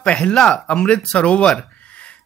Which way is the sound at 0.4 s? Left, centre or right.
Centre.